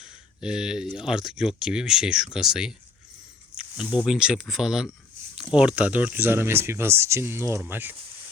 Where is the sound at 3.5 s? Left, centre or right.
Centre.